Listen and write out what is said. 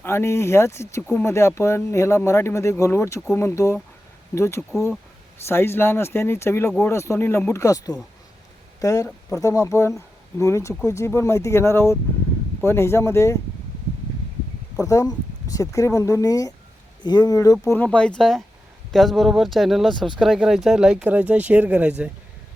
आणि ह्याच चिकूमध्ये आपण ह्याला मराठीमध्ये घोलवट चिकू म्हणतो, जो चिकू साईज लहान असते आणि चवीला गोड असतो आणि लंबुटका असतो. तर प्रथम आपण दोन्ही चिकूची पण माहिती घेणार आहोत, पण ह्याच्यामध्ये प्रथम शेतकरी बंधूंनी हे व्हिडिओ पूर्ण पाहायचा आहे, त्याचबरोबर चॅनलला सबस्क्राईब करायचं आहे, लाईक करायचं आहे, शेअर करायचं आहे.